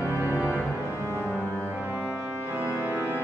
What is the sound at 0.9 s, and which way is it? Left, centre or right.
Music, right.